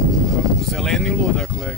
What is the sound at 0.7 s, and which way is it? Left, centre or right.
Speech, centre.